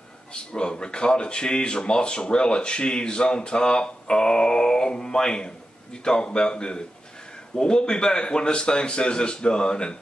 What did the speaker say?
ricotta cheese or mozzarella cheese on top. Oh man, you talk about good. Well, we'll be back when this thing says it's done, and